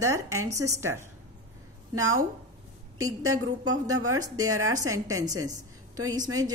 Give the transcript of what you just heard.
And sister. Now tick the group of the words, there are sentences. तो इसमें।